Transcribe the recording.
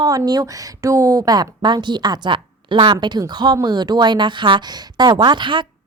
อนิ้ว ดูแบบบางทีอาจจะลามไปถึงข้อมือด้วยนะคะ แต่ว่าถ้า